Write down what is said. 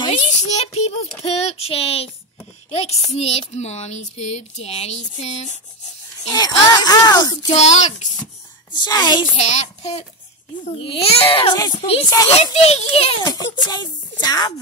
Why do you sniff people's poop, Chase? You like sniff mommy's poop, daddy's poop, and other people's dogs. Chase. Cat poop. You weird. Chase, He's sniffing you. Chase, stop.